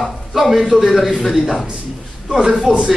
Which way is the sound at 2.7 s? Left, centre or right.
Centre.